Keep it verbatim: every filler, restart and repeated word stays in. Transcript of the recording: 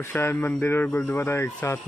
शायद मंदिर और गुरुद्वारा एक साथ।